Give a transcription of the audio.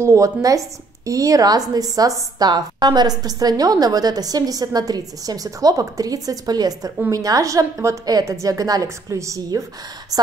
Плотность и разный состав. Самое распространенное вот это 70 на 30, 70 хлопок, 30 полиэстер. У меня же вот это Диагональ Эксклюзив.